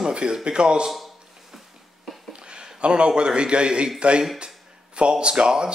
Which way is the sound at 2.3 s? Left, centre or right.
Right.